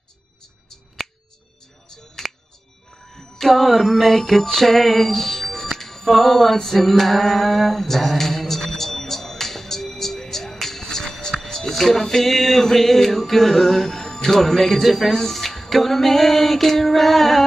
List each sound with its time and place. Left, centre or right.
1.0 s finger snapping: centre
3.1 s music: centre
11.6 s music: centre
15.0 s music: centre